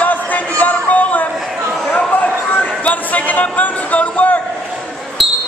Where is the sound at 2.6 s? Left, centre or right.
Left.